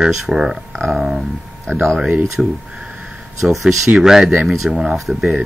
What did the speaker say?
For $1.82. So if we see red, that means it went off the bid.